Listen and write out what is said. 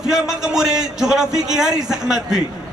Coğrafiya Mexmûrê coğrafîkî herî zehmet bû.